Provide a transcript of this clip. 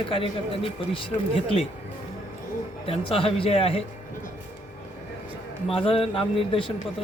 कार्यकर्त्यांनी परिश्रम घेतले त्यांचा हा विजय आहे. माझं नामनिर्देशन पत्र.